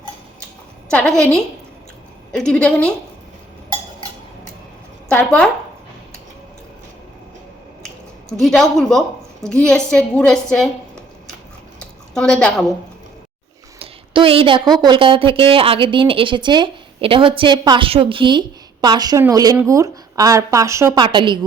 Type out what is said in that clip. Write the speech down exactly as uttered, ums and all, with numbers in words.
চাটা খেয়ে নিই, টিভি দেখে নিই, তারপর ঘিটাও খুলবো। ঘি এসছে, গুড় এসছে, তোমাদের দেখাবো। তো এই দেখো, কলকাতা থেকে আগের দিন এসেছে। এটা হচ্ছে পাঁচশো ঘি, পাঁচশো নলেন গুড় আর পাঁচশো পাটালি গুড়।